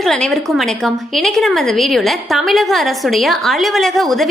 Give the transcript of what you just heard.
அனைவருக்கும் வணக்கம். இன்னைக்கு நம்ம இந்த வீடியோல தமிழக அரசுடைய அலுவலக உதவி